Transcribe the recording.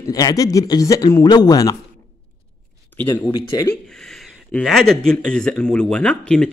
الاعداد ديال الاجزاء الملونة. إذا وبالتالي العدد ديال الاجزاء الملونة.